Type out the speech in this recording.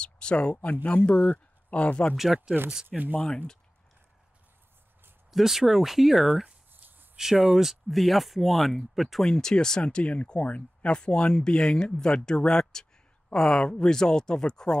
So a number of objectives in mind. This row here shows the F1 between Teosinte and corn, F1 being the direct result of a cross.